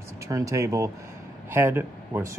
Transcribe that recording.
Turntable head or